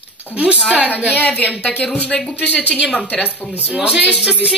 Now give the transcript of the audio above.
Musztardę. Nie wiem, takie różne głupie rzeczy, nie mam teraz pomysłu. Może jeszcze.